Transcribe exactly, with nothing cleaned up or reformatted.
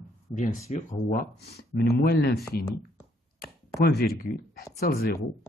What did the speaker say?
Bien sûr هو من moins l'infini point virgule حتى ل zéro.